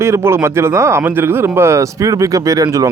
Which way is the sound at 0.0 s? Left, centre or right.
Right.